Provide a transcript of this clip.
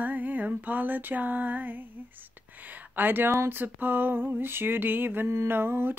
Apologized, I don't suppose you'd even notice.